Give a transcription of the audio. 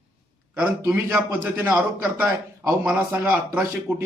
कारण तुम्ही ज्या पद्धतीने आरोप करताय, अहो मला सांगा, 1800 कोटी.